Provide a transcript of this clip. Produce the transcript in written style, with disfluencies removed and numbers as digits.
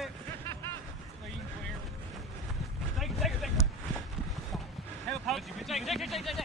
Clean, clear. Take it, take it, take it. Have a post. Take it, take it, take it, take it.